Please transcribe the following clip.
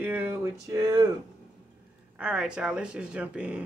With you. All right, y'all, let's just jump in.